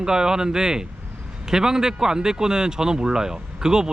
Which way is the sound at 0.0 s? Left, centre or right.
Right.